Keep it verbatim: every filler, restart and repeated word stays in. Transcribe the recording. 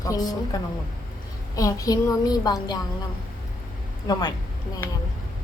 กรอบสุกกันหมด แอบเห็นว่ามีบางอย่างนำ หน่อไม้ แม่น.